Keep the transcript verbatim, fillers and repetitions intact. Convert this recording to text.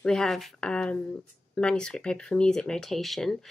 We have um, manuscript paper for music notation.